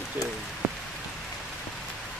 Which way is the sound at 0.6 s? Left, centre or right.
Right.